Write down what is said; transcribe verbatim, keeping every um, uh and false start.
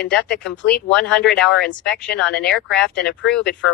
Conduct a complete one hundred hour inspection on an aircraft and approve it for